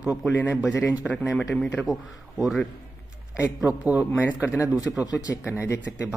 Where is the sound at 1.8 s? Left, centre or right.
Centre.